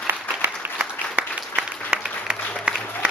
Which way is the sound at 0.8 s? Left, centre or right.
Centre.